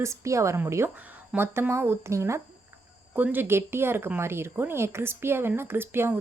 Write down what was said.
கிறிஸ்பியாக வர முடியும். மொத்தமாக ஊற்றுனீங்கன்னா கொஞ்சம் கெட்டியாக இருக்க மாதிரி இருக்கும். நீங்கள் கிறிஸ்பியாக வேணால் கிறிஸ்பியாக.